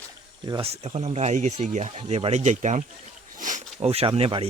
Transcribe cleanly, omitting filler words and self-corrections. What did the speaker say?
বাস, এখন আমরা আই গেছি গিয়া, যে বাড়িত যাইতাম, অউ সামনে বাড়ি।